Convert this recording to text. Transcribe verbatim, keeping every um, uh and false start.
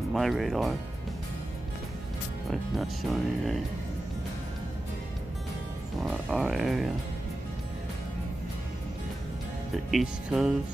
My radar, but it's not showing anything for our area. The East Coast.